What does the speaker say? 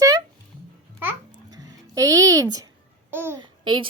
হ্যাঁ। H. H.